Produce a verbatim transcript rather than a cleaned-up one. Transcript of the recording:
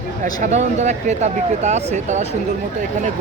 সাধারণ যারা ক্রেতা বিক্রেতা আছে তারা সুন্দর মতো এখানে।